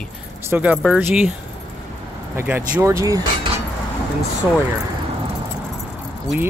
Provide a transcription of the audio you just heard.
Still got Burgee, I got Georgie, and Sawyer. We